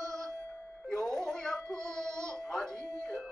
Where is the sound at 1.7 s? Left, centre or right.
Right.